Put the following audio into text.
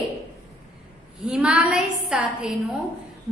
હિમાલય સાથેનો.